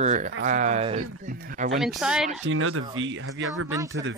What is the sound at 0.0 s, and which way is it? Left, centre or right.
Speech, right.